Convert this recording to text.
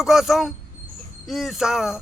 కోసం ఈ.